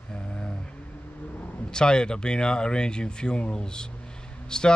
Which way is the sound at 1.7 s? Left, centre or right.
Left.